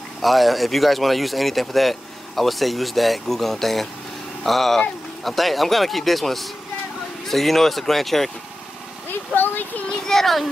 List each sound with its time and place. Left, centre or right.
0.2 s speech: centre
9.3 s a sound: left
10.0 s speech: centre